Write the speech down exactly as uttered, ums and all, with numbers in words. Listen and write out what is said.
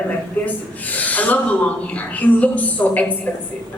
Like this. I love the long hair. He looks so expensive.